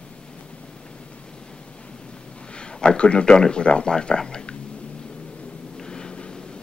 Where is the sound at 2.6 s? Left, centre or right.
Left.